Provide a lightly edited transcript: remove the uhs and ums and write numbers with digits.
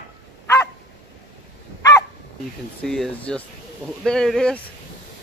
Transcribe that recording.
You can see it's just, oh, there it is.